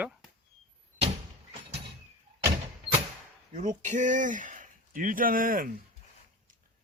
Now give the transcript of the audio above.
이렇게 일자는.